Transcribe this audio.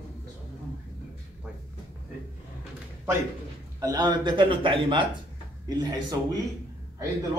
طيب الآن اديت له التعليمات اللي حيسويه، حيدي.